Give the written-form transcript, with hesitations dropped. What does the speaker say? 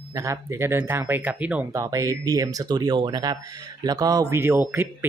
นะครับ เดี๋ยวจะเดินทางไปกับพี่โหน่งต่อไป DM Studio นะครับ แล้วก็วิดีโอคลิปปิด